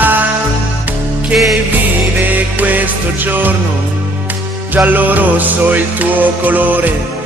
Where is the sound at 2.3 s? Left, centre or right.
Right.